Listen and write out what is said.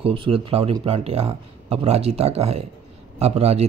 खूबसूरत flowering plant यहाँ अपराजिता का है। अपराजिता।